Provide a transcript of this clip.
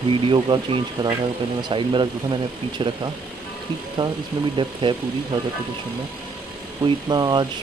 Video का change करा था, पहले मैं साइड में रखता था, मैंने पीछे रखा, ठीक था। इसमें भी डेप्थ है पूरी हर रेपिटेशन में, कोई इतना आज।